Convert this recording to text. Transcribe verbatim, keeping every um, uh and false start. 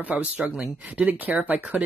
If I was struggling, didn't care if I couldn't.